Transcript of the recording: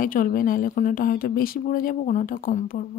চলবে, নাহলে কোনোটা হয়তো বেশি পরে যাবো, কোনোটা কম পরবো।